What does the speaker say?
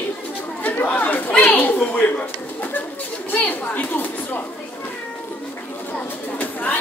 Руку вибрав. І тут, і сразу.